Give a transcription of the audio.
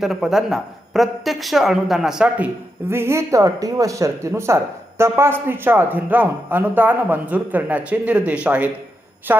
पदांना प्रत्यक्ष अनुदानासाठी विहित अटी व शर्तीनुसार तपासणीच्या अधीन राहून अनुदान मंजूर करण्याचे निर्देश आहेत.